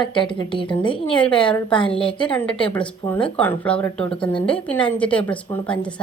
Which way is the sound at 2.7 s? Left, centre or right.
Centre.